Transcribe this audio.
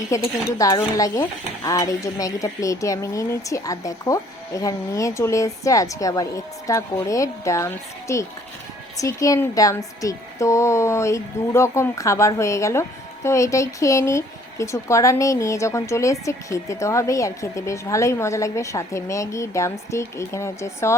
খেতে কিন্তু দারুণ লাগে। আর এই যে ম্যাগিটা প্লেটে আমি নিয়ে নিচ্ছি। আর দেখো এখানে নিয়ে চলে এসছে আজকে আবার এক্সট্রা করে drumstick, chicken drumstick. তো এই দু রকম খাবার হয়ে গেল। তো এটাই খেয়ে নিই, কিছু করার নেই। নিয়ে যখন চলে এসছে খেতে তো হবেই, আর খেতে বেশ ভালোই মজা লাগবে। সাথে ম্যাগি, ড্রামস্টিক, এখানে হচ্ছে সস।